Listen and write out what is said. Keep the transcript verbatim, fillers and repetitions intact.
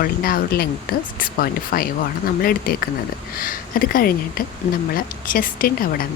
ആ ഒരു length six point five ആണ് നമ്മൾ എടുത്തേക്കുന്നത്. അത് കഴിഞ്ഞിട്ട് നമ്മൾ ചെസ്റ്റിന്റെ അവിടെ.